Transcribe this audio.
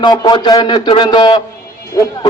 পর্যায়ের নেতৃবৃন্দ।